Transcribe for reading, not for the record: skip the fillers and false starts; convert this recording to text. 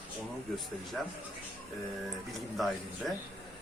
Onu göstereceğim. Bilgim dahilinde.